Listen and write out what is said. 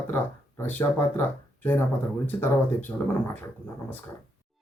Russia పాత్ర, China పాత్ర గురించి తర్వాత ఎపిసోడ్లో మనం మాట్లాడుకుందాం. నమస్కారం.